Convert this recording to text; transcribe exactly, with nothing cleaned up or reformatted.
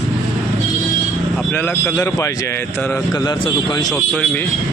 आपल्याला कलर पाहिजे आहे, तर कलरचं दुकान शोधतोय मी.